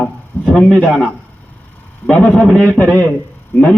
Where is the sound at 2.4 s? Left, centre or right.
Centre.